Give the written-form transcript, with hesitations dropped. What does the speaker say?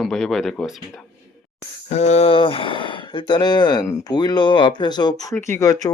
한번 해봐야 될 것 같습니다. 일단은 보일러 앞에서 풀기가.